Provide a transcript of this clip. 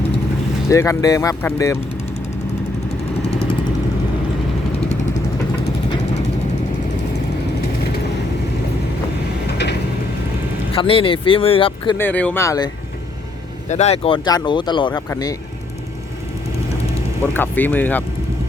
เจอคันเดิมครับคันเดิม คันนี้นี่ฝีมือครับขึ้นได้เร็วมากเลย จะได้ก่อนจานโอตลอดครับคันนี้ คนขับฝีมือครับ